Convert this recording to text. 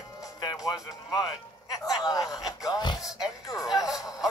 That wasn't mud. Guys and girls.